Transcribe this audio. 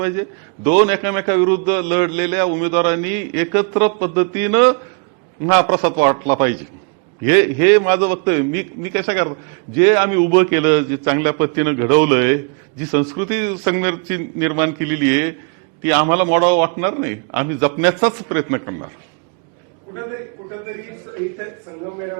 पाहिजे. दोन एकामेकाविरुद्ध लढलेल्या उमेदवारांनी एकत्र पद्धतीनं महाप्रसाद वाटला पाहिजे. हे माझं वक्तव्य. मी कशा करतो, जे आम्ही उभं केलं, जे चांगल्या पद्धतीनं घडवलंय, जी संस्कृती संगमनेरची निर्माण केलेली आहे, ती आम्हाला मोडावं वाटणार नाही. आम्ही जपण्याचाच प्रयत्न करणार. कुठंतरी इथे संगमनेर.